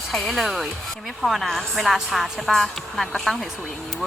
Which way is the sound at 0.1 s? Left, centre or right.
Centre.